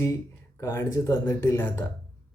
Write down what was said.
കാണിച്ചു തന്നിട്ടില്ലാത്ത.